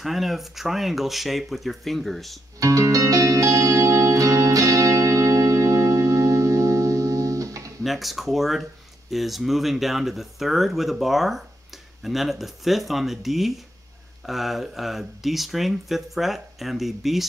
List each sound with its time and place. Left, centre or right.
0.0 s speech: centre
2.6 s music: right
7.8 s speech: centre